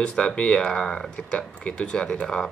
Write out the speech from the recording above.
Tapi ya tidak begitu juga tidak apa.